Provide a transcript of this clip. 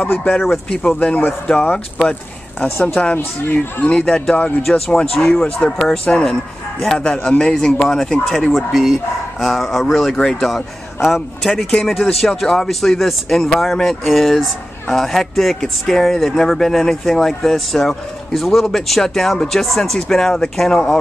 Probably better with people than with dogs, but sometimes you need that dog who just wants you as their person, and you have that amazing bond. I think Teddy would be a really great dog. Teddy came into the shelter. Obviously, this environment is hectic, it's scary, they've never been in anything like this, so he's a little bit shut down, but just since he's been out of the kennel.